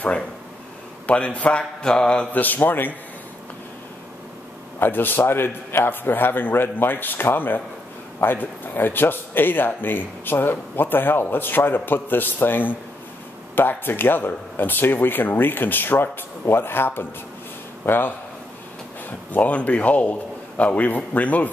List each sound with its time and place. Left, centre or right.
1.0 s a man's voice: left
1.6 s a sound: centre
2.3 s a man's voice: left
4.7 s a man's voice: left
19.3 s a man's voice: left